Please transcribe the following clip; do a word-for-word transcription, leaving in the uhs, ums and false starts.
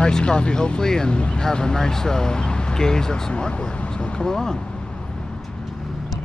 Iced coffee, hopefully, and have a nice uh, gaze at some artwork. So come along.